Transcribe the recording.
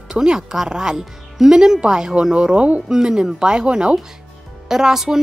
ያጋራል። ምንም ባይሆነው ራሱን።